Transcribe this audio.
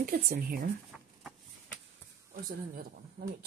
Think it's in here. Or is it in the other one? Let me